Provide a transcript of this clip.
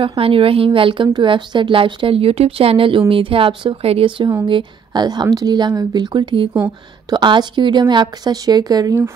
रहमानिर्रहीम। Welcome to FZ lifestyle YouTube channel. उम्मीद है आप सब खैरियत से होंगे। अल्हम्दुलिल्लाह मैं बिल्कुल ठीक हूँ। तो आज की वीडियो में आपके साथ शेयर कर रही हूँ।